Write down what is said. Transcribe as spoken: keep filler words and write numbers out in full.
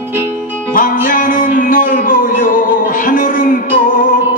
광야는 넓어요. 하늘은 또.